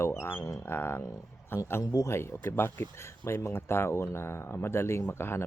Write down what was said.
Ang buhay. Okay, bakit may mga tao na madaling makahanap?